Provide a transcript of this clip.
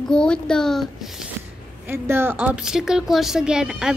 Go in the obstacle course again.